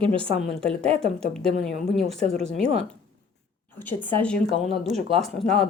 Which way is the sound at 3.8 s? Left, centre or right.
Centre.